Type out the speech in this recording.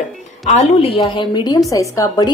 आलू लिया है मीडियम साइज का, बड़ी।